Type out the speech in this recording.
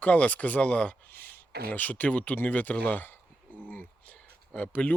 Сказала, що ти от тут не витерла пилю.